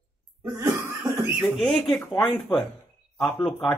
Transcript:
इसलिए एक एक पॉइंट पर आप लोग काट।